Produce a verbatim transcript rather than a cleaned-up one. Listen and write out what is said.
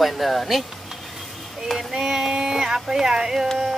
Nih. Ini apa ya?